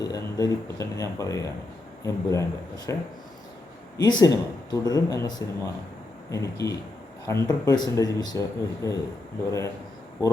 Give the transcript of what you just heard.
എന്തായാലും ഇപ്പം തന്നെ ഞാൻ പറയുകയാണ് എമ്പുരാന്റെ. പക്ഷേ ഈ സിനിമ തുടരും എന്ന സിനിമ എനിക്ക് 100% എന്താ പറയുക.